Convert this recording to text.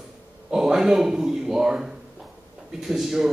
Oh, I know who you are because you're